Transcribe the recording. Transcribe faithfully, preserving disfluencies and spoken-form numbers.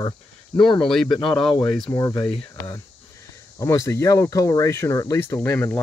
Normally, but not always, more of a uh, almost a yellow coloration, or at least a lemon lime.